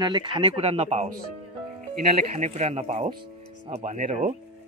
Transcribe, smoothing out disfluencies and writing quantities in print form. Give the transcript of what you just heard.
यिनीहरूले खानेकुरा नपाओस्, यिनीहरूले खानेकुरा नपाओस् भनेर हो।